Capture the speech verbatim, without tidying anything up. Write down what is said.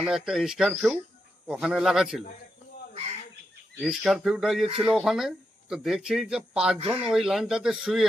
মানে একটা স্করপিও ওখানে লাগা ছিল, স্করপিওটা ইয়ে ছিল ওখানে। তো দেখছি যে পাঁচজন ওই লাইনটাতে শুয়ে।